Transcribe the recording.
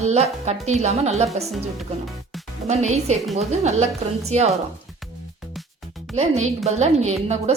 நல்லா கட்டி இல்லாமல் நல்லா பிசைஞ்சு விட்டுக்கணும். இந்த மாதிரி நெய் சேர்க்கும்போது நல்லா க்ரன்ச்சியாக வரும். இல்லை நெய்க்கு பதிலாக நீங்கள் எண்ணெய் கூட.